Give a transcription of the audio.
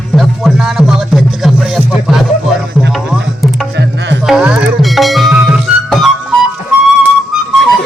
இந்த பொண்ணான முகத்துக்கு அப்புறம் எப்ப பார்க்க போறோமோ?